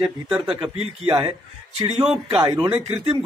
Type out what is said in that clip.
भीतर तक अपील किया है। चिड़ियों का इन्होंने कृत्रिम।